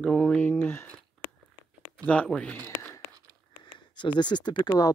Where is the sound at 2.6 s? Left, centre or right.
Left.